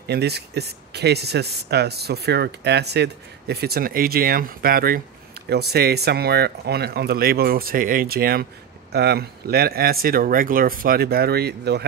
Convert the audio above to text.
In this case, it says sulfuric acid. If it's an AGM battery, it'll say somewhere on the label, it'll say AGM. Lead acid or regular flooded battery, they'll